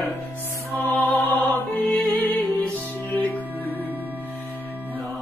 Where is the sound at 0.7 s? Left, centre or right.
Left.